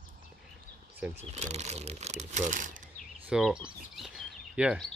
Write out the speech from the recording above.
Sensitive down as well. So yeah.